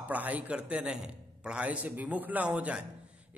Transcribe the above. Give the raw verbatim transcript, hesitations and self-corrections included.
पढ़ाई करते रहें, पढ़ाई से विमुख ना हो जाएं।